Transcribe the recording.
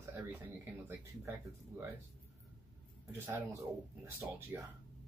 Everything. It came with like 2 packets of Blue Ice. I just had them. I was like, oh, nostalgia.